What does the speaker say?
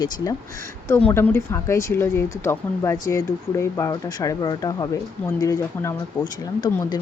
গেছিলাম। তো মোটামুটি ফাঁকাই ছিল, যেহেতু তখন বাজে দুপুরে 12টা 12:30 হবে মন্দিরে যখন আমরা পৌঁছলাম। তো মন্দির।